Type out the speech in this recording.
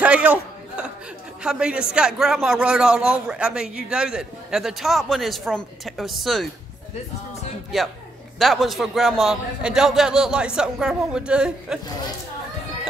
Tell? I mean, it's got Grandma wrote all over it. I mean, you know that. Now, the top one is from Sue. This is from Sue? Yep. That one's from Grandma. And don't that look like something Grandma would do?